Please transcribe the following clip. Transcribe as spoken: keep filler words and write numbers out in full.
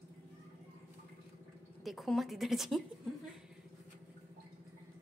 देखो मत इधर जी।